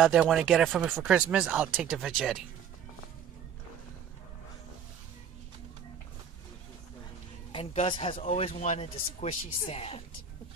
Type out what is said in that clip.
Out there want to get it for me for Christmas, I'll take the Veggetti. And Gus has always wanted the squishy sand.